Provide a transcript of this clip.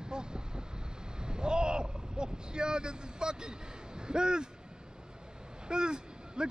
Oh, yeah, this is fucking, this is, look.